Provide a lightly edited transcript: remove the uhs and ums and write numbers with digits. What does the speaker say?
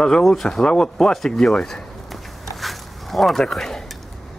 Даже лучше, завод пластик делает. Вот такой.